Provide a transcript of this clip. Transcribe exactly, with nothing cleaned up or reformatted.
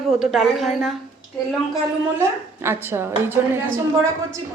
ও তো ডাল খায় না। তেল লঙ্কা আলু মোলা। আচ্ছা, এই জন্য বেসন বড়া করছি।